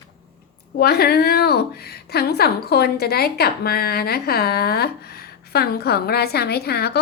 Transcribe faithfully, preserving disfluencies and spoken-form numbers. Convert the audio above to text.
ว้าว ทั้งสองคนจะได้กลับมานะคะ ฝั่งของราชาไม้เท้าก็